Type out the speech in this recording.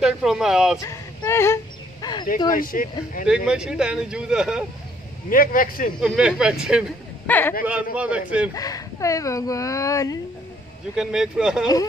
Take from my house. Take my shit and Take my shit and use a make vaccine. Make vaccine. Plasma vaccine. हे भगवान। You can make from.